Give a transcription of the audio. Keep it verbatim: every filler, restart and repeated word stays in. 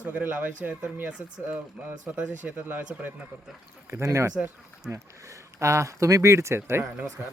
वगैरे लावायचे आहे, तर मी असंच अ, अ, स्वतःच्या शेतात लावायचा प्रयत्न करतो. ओके, धन्यवाद. सर. आ, तुम्ही बीडचे आहेत, राईट? नमस्कार.